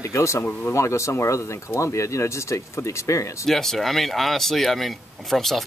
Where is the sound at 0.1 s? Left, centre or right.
Left.